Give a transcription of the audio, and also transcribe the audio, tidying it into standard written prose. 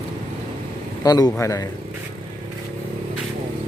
ต้องดูภายใน